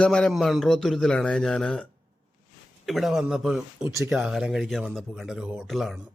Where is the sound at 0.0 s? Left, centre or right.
Centre.